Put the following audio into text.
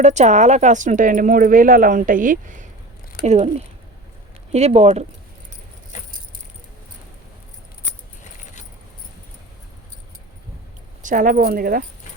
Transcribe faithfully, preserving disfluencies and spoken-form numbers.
కూడా చాలా కాస్ట్ ఉంటాయండి, మూడు వేలు అలా ఉంటాయి. ఇదిగోండి, ఇది బార్డర్. చాలా బాగుంది కదా.